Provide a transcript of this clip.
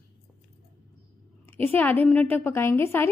इसे आधे मिनट तक पकाएंगे। सारी